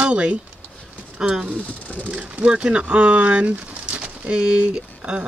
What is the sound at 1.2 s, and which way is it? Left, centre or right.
Speech, centre.